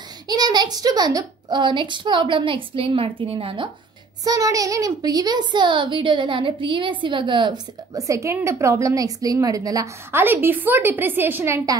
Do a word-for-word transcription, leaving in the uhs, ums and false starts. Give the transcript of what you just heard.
ಇನ್ನು ನೆಕ್ಸ್ಟ್ ಬಂದು next ಪ್ರಾಬ್ಲಮ್ನ explain ಮಾಡ್ತೀನಿ ನಾನು. ಸೊ ನೋಡಿ, ಇಲ್ಲಿ ನಿಮ್ಮ ಪ್ರೀವಿಯಸ್ ವೀಡಿಯೋದಲ್ಲಿ, ಅಂದರೆ ಪ್ರೀವಿಯಸ್ ಇವಾಗ ಸೆಕೆಂಡ್ ಪ್ರಾಬ್ಲಮ್ನ ಎಕ್ಸ್ಪ್ಲೈನ್ ಮಾಡಿದ್ನಲ್ಲ, ಅಲ್ಲಿ before depreciation and.